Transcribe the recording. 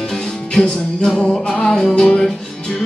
'Cause I know I would do.